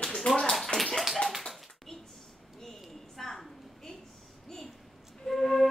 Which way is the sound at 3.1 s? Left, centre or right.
Centre.